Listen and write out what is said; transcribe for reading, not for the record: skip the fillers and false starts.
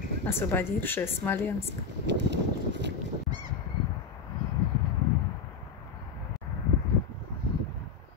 Освободившие Смоленск.